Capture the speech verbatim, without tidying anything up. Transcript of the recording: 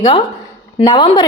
November.